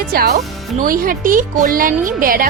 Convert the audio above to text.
চাও নৈহাটি, কল্যাণী, ব্যারাকপুর।